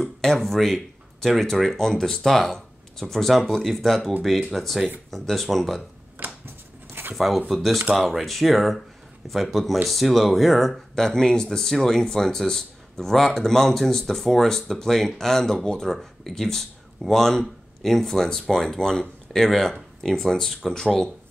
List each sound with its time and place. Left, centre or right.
0.2 s speech: centre
6.4 s dog: right
7.2 s speech: centre